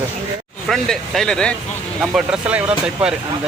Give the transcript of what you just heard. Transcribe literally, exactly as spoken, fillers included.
Friend tailor, நம்ம dress எல்லாம் இவர் தான் தைப்பார். அந்த.